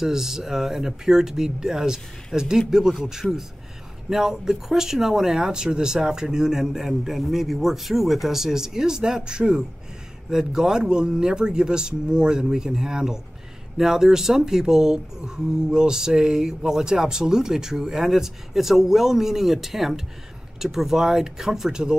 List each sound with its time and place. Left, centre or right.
0.0 s speech: centre